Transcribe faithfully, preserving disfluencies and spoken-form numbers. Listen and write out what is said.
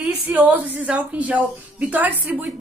Delicioso esses álcool em gel. Vitória distribui.